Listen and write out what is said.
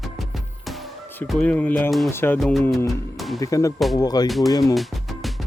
Si kuya wala akong masyadong... Hindi ka nagpakuha kay kuya mo.